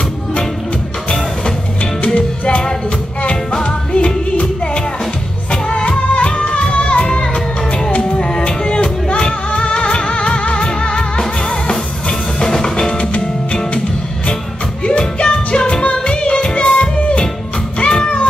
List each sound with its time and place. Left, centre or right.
2.1 s music: left
3.6 s music: left
12.1 s music: left
12.9 s music: left
14.9 s music: left
16.8 s music: left
18.0 s music: left